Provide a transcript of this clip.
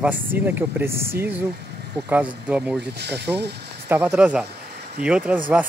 Vacina que eu preciso, por causa do mordida de cachorro, estava atrasada. E outras vacinas.